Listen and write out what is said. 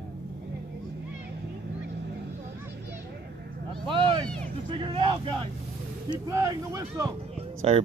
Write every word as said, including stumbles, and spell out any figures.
That's fine. Just figure it out, guys. Keep playing the whistle. Sorry.